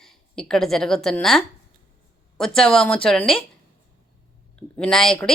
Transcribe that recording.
ఇక్కడ జరుగుతున్న ఉత్సవము చూడండి, వినాయకుడి.